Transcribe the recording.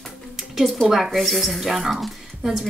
Just pullback razors in general. That's